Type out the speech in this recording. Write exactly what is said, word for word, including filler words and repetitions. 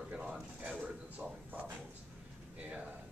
Working on AdWords and solving problems. And.